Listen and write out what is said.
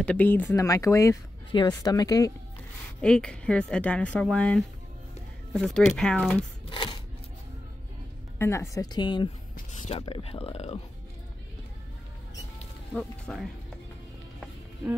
Put the beads in the microwave if you have a stomach ache. Here's a dinosaur one. This is 3 pounds. And that's 15. Strawberry pillow. Oh, sorry.